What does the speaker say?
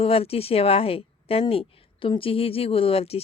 गुरुवारची सेवा आहे त्यांनी तुमची ही जी गुरुवारची.